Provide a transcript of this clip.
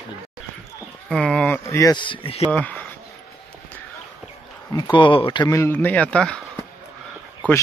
Yes, हमको तमिल नहीं आता।